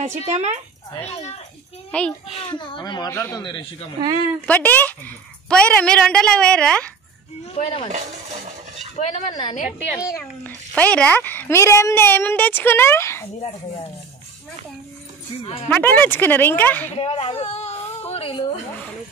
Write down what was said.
చిట్టమ్మా మాట్లాడుతుంది రిషిక. పట్టి పోయిరా మీరు వంటలాగా పోయిరా? పోయిరా. మీరేం ఏమేమి తెచ్చుకున్నారు? మటన్ తెచ్చుకున్నారు, ఇంకా పూరీలు.